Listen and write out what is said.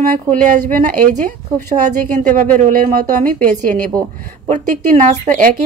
সময় খুলে আসবে না। এই যে খুব সহজে কিন্তু এভাবে রোলের মতো আমি পেঁচিয়ে নেব। প্রত্যেকটি নাস্তা একই।